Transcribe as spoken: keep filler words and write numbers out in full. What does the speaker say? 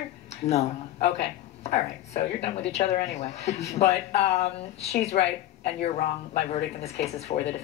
No. Okay. All right. So you're done with each other anyway. But um, she's right and you're wrong. My verdict in this case is for the defense.